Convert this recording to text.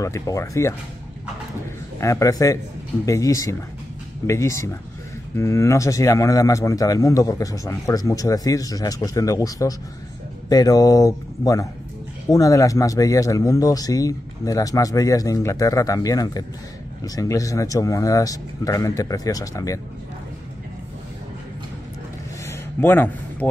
La tipografía. A mí me parece bellísima, bellísima. No sé si la moneda más bonita del mundo, porque eso a lo mejor es mucho decir, eso, o sea, es cuestión de gustos, pero bueno, una de las más bellas del mundo, sí, de las más bellas de Inglaterra también, aunque los ingleses han hecho monedas realmente preciosas también. Bueno,